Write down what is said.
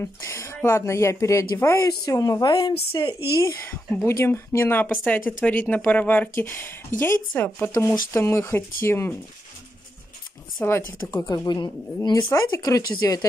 Ладно, я переодеваюсь, умываемся и будем... Мне надо поставить отварить на пароварке яйца, потому что мы хотим салатик такой, как бы, не салатик, короче, сделать, а